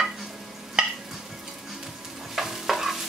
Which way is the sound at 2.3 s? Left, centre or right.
Centre.